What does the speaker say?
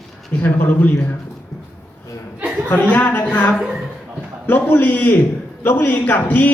มีใครเป็นคนลพบุรีไหมครับ ขออนุญาตนะครับ ลพบุรี ลพบุรีกับที่